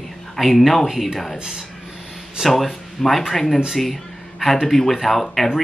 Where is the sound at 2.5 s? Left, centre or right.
Centre.